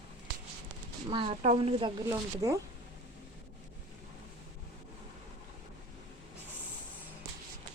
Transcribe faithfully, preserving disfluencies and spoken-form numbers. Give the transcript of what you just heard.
మా టౌన్కి దగ్గరలో ఉంటుంది.